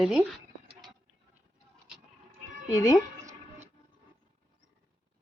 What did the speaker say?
ఇది.